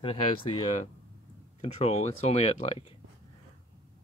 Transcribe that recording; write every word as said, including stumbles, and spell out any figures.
And it has the uh, control. It's only at like